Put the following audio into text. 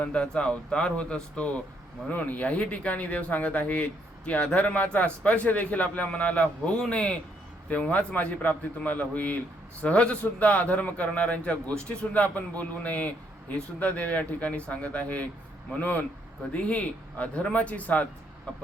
भगवंताचा अवतार होत असतो. म्हणून याही ठिकाणी देव सांगत आहेत की अधर्माचा स्पर्श देखील आपल्या मनाला होऊ नये, तेव्हाच माझी प्राप्ती तुम्हाला होईल. सहज सुद्धा अधर्म करणाऱ्यांच्या गोष्टी सुद्धा आपण बोलू नये, हे सुद्धा देव या ठिकाणी सांगत आहे. म्हणून कधीही अधर्माची साथ आपण.